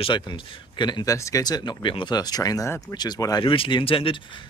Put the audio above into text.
Just opened. We're going to investigate it, not to be on the first train there, which is what I'd originally intended.